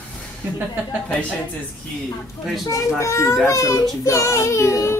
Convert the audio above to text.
Patience is key. Patience is not key. Dad said let you go. I did.